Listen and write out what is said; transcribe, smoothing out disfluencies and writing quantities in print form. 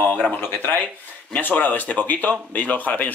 Gramos lo que trae. Me ha sobrado este poquito, ¿veis los jalapeños?